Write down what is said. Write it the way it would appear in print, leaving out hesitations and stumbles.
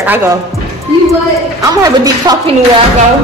I go. You what? I'm going to have a deep talk anywhere I go.